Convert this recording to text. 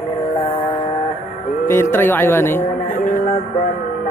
Pinter yo aywane.